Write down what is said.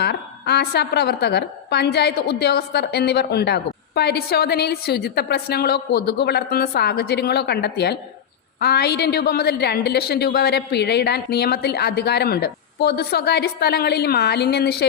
ആശാപ്രവർത്തകർ, പഞ്ചായത്ത് ഉദ്യോഗസ്ഥർ എന്നിവർ ഉണ്ടാകും. പരിശോധനയിൽ ശുചിത്വ പ്രശ്നങ്ങളോ കൊതുക് വളർത്തുന്ന സാഹചര്യങ്ങളോ കണ്ടെത്തിയാൽ 1000 രൂപ മുതൽ 2 ലക്ഷം രൂപ വരെ പിഴയിടാൻ നിയമത്തിൽ അധികാരമുണ്ട്. പൊതു സ്വകാര്യ സ്ഥലങ്ങളിൽ മാലിന്യ.